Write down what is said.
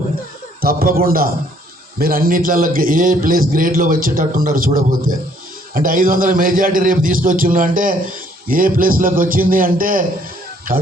తప్పకుండా మీరు అన్నిట్లలో ఏ ప్లేస్ గ్రేడ్లో వచ్చేటట్టున్నారు చూడబోతే. అంటే 500 మెజార్టీ రేపు తీసుకొచ్చిండ్రు అంటే ఏ ప్లేస్లోకి వచ్చింది అంటే.